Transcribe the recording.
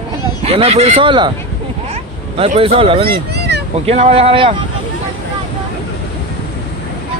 Ya no se puede ir sola. No se puede ir sola, la niña. ¿Con quién la va a dejar allá?